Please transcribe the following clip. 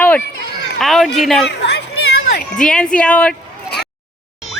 Out, out Jinal. Jiyanshi out.